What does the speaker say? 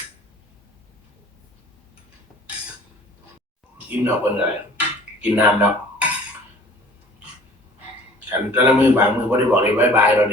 อิ่มดอกเพิ่นก็ได้ กินน้ำดอก คันแต่ละมื้อบางมื้อบ่ได้บอกเลยบ๊ายบายแล้ว